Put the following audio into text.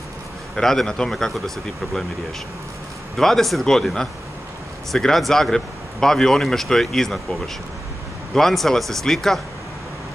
Rade na tome kako da se ti problemi riješe. 20 godina se grad Zagreb bavi onime što je iznad površine. Glancala se slika.